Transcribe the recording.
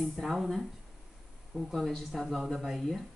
Central, né? O Colégio Estadual da Bahia.